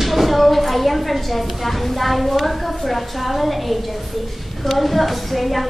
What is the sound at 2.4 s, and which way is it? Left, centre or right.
A woman's voice, centre.